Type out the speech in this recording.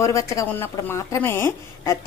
గోరువెచ్చగా ఉన్నప్పుడు మాత్రమే.